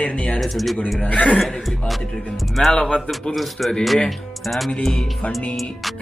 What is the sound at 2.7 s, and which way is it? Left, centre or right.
Speech, left.